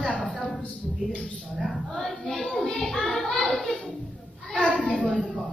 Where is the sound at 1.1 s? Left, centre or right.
Left.